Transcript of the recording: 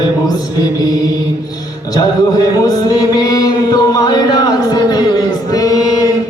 মুসলিমিন, জাগো হে মুসলিমিন, তোমায় ডাকছে ফিলিস্তিন।